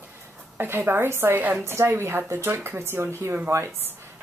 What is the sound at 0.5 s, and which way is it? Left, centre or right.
Speech, right.